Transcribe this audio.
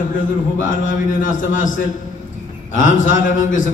ለዝሉፉ በአልባቢነ ናስተማስል አምሳለ መንግሥት።